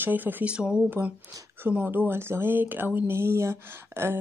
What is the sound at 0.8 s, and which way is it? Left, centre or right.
Speech, right.